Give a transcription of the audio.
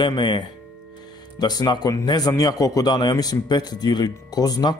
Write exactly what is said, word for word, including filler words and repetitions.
Vreme je da se nakon ne znam ni ja koliko dana, ja mislim pet ili ko zna.